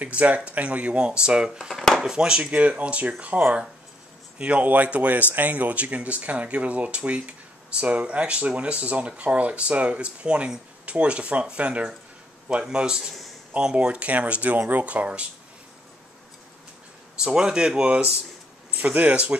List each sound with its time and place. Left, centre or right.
0.0 s speech: right
1.7 s speech: centre
2.0 s speech: centre
17.2 s speech: centre